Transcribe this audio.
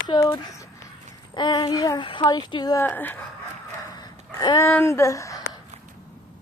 Codes, and yeah, how you can do that. And.